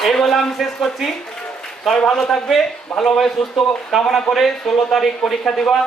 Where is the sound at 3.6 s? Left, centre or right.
Left.